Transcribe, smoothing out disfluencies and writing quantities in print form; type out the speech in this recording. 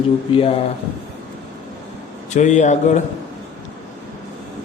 રૂપિયા. જોઈએ આગળ.